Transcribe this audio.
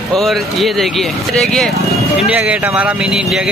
और ये देखिए इंडिया गेट, हमारा mini India gate.